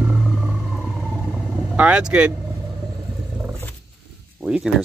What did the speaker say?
All right, that's good. Well, you can hear